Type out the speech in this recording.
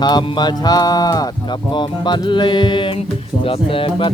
ธรรมชาติขับกล่อมบรรเลงสอดแทรก